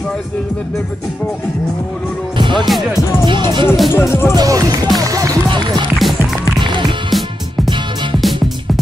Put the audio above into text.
On va essayer de mettre les petits ponts. Oh lolo. Ok,